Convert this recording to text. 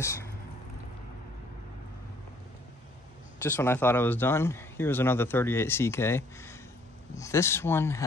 Just when I thought I was done, here's another 38CK. This one